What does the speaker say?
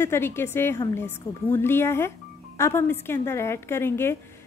तरीके से हमने इसको भून लिया है। अब हम इसके अंदर ऐड करेंगे।